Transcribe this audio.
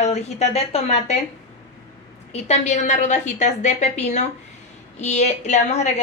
Rodajitas de tomate y también unas rodajitas de pepino. Y le vamos a agregar.